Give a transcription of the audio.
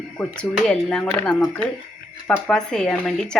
കൊച്ചുള്ളി എല്ലാം കൂടെ നമുക്ക് പപ്പാസ് ചെയ്യാൻ വേണ്ടി.